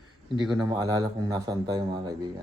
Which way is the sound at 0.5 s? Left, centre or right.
Centre.